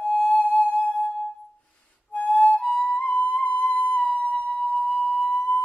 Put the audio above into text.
(no speech)